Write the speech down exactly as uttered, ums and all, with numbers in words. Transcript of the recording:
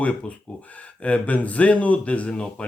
Випуску е, бензину, дизельного пального.